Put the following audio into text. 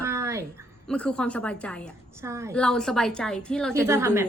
ใช่ มันคือความสบายใจอะ ใช่ เราสบายใจที่เราจะ ที่จะทำแบบ